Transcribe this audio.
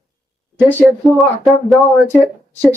যে শেপগুলো আকার দেওয়া হয়েছে সেই।